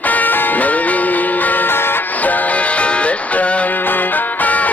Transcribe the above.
Maybe I should listen.